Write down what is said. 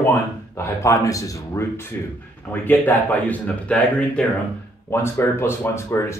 1, the hypotenuse is root 2. And we get that by using the Pythagorean theorem. 1 squared plus 1 squared is